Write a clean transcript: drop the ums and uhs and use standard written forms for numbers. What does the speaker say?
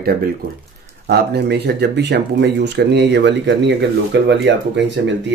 है बिल्कुल। आपने हमेशा जब भी शैम्पू में यूज़ करनी है ये वाली करनी है। अगर लोकल वाली आपको कहीं से मिलती है।